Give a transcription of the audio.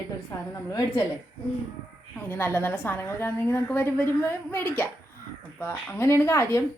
ഒരു സാധനം നമ്മൾ മേടിച്ചല്ലേ. ഇനി നല്ല നല്ല സാധനങ്ങൾ കാണണമെങ്കിൽ നമുക്ക് വരും വരുമ്പോൾ മേടിക്കാം. അപ്പം അങ്ങനെയാണ് കാര്യം.